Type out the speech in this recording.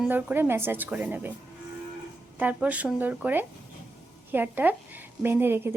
সুন্দর করে ম্যাসাজ করে নেবে। তারপর সুন্দর করে হেয়ারটা বেঁধে রেখে দেবে।